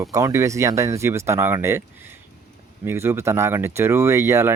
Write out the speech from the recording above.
Count వేసి ఎంత అయిందో చూపిస్తాను ఆగండి, మీకు చూపిస్తాను ఆగండి. చెరువు వేయాలంటే.